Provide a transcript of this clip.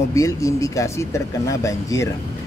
Mobil indikasi terkena banjir.